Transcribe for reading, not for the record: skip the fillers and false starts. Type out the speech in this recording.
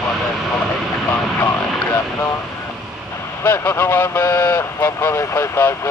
1.855, good afternoon. Next 121, 12855.